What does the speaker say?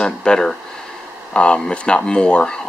Better, if not more,